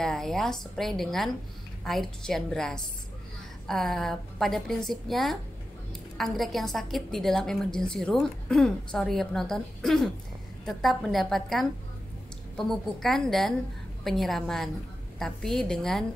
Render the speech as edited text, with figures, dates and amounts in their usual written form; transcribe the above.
Ya, spray dengan air cucian beras. Pada prinsipnya anggrek yang sakit di dalam emergency room, sorry ya penonton, tetap mendapatkan pemupukan dan penyiraman, tapi dengan